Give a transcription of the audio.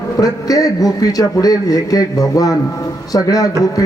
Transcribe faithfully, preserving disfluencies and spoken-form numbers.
प्रत्येक गोपीच्या पुढे एक एक भगवान, सगळ्या गोपी.